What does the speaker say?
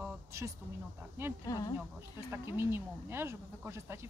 300 minutach, nie? Tygodniowo, że to jest takie minimum, nie? Żeby wykorzystać. I